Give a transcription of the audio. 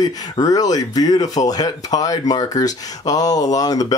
Really beautiful het pied markers all along the